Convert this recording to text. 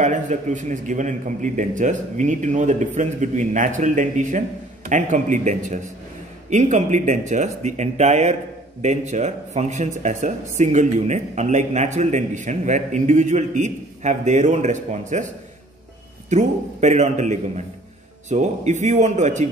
Balanced occlusion is given in complete dentures, we need to know the difference between natural dentition and complete dentures. In complete dentures, the entire denture functions as a single unit, unlike natural dentition where individual teeth have their own responses through periodontal ligament. So, if you want to achieve